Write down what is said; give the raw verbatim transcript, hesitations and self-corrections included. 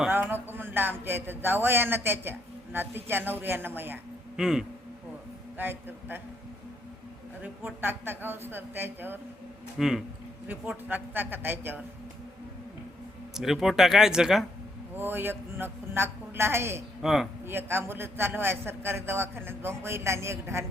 राहू नको म्हणलं आमच्या इथं, जावं यांना त्याच्या नातीच्या नवऱ्यानं मया. हम्म. हो, काय करता? रिपोर्ट टाकता का हो सर त्याच्यावर? हम्म. रिपोर्ट टाकता का त्याच्यावर? रिपोर्ट टाकायचं का? हो, एक न- नागपूरला आहे. हां. एक ॲम्ब्युलन्स चालू आहे सरकारी दवाखान्यात मुंबईला आणि एक ढाण.